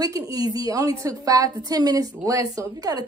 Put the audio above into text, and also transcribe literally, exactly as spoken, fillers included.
Quick and easy. It only took five to ten minutes less. So if you got a